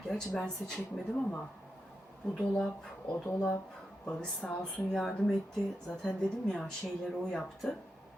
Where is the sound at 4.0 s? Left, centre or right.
Centre.